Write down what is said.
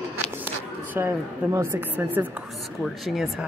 So the most expensive scorching is hot.